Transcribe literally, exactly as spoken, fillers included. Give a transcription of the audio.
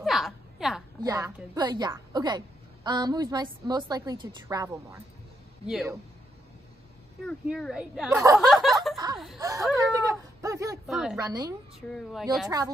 Yeah, yeah. I love kids. Yeah, but yeah. Okay. Um, who's my most likely to travel more? You. You. You're here right now. But I feel like for But running, you'll true, I guess. travel.